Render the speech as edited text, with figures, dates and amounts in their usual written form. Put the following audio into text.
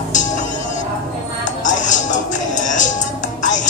I have a pen. I